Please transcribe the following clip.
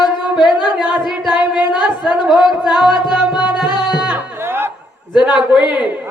भेन असी टाइमेन सनभोग चावच मन। जना कोई।